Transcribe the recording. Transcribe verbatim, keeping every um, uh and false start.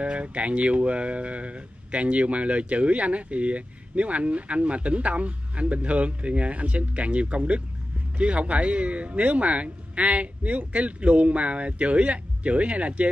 Càng nhiều càng nhiều mà lời chửi anh á, thì nếu anh anh mà tĩnh tâm, anh bình thường thì anh sẽ càng nhiều công đức. Chứ không phải nếu mà ai, nếu cái luồng mà chửi á, chửi hay là chê.